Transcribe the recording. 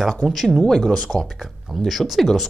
Ela continua higroscópica, ela não deixou de ser higroscópica.